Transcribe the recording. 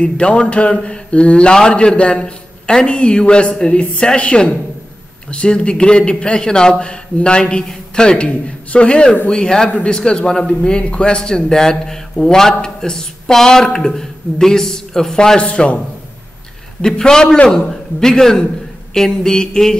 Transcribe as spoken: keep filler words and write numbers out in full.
Downturn larger than any U S recession since the Great Depression of nineteen thirty. So here we have to discuss one of the main questions, that what sparked this firestorm. The problem began in the